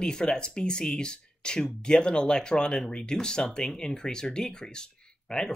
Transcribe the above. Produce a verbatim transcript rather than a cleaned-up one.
For that species to give an electron and reduce something increase or decrease, right? Or